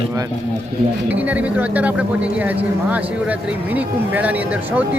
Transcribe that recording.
ગિરનારી મિત્રો, અત્યારે આપણે પહોંચી ગયા છીએ મહાશિવરાત્રી મિની કુંભ મેળાની અંદર સૌથી.